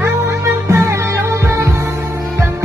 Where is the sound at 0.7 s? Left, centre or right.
Right.